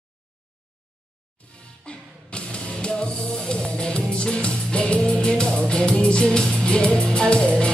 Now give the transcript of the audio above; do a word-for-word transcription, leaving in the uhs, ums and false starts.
No inhibitions, making no conditions, get a little.